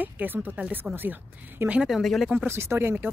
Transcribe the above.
Que es un total desconocido. Imagínate donde yo le compro su historia y me quedo.